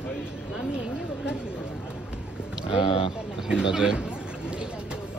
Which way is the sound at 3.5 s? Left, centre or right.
Centre.